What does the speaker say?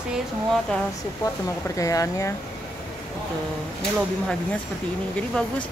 Semua atas support sama kepercayaannya. Gitu. Ini lobi Mahabinya seperti ini. Jadi bagus.